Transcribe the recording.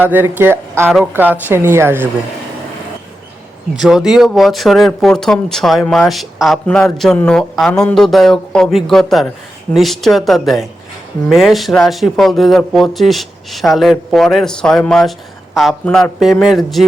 আপনাদেরকে আরও কাছে নিয়ে আসবে। যদিও বছরের প্রথম 6 মাস আপনার জন্য আনন্দদায়ক অভিজ্ঞতার নিশ্চয়তা দেয়, মেষ রাশিফল 2025 সালের পরের 6 মাস আপনার প্রেমের।